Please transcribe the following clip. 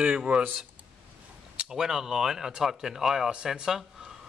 Was I went online, I typed in IR sensor.